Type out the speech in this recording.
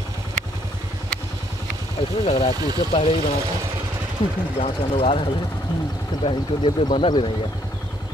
ऐसा लग रहा है कि उससे पहले ही बना था जहाँ से हम लोग आ रहे हैं, बहन को कोई बना भी नहीं है।